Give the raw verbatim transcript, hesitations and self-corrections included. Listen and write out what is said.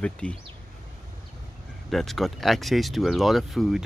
That's got access to a lot of food.